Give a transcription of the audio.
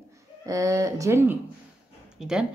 ديال nu. إذا.